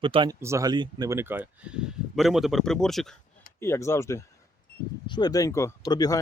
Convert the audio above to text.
Питань взагалі не виникає. Беремо тепер приборчик і, як завжди, швиденько пробігаємо.